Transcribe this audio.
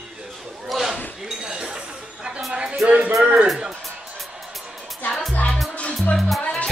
Show the bird. ચાલો, આ તો બીજું.